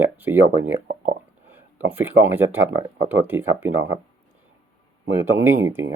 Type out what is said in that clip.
สีออกไปเนี่ย ต้องฟิกกล้องให้ชัดๆหน่อยขอโทษทีครับพี่น้องครับ มือต้องนิ่งจริงๆ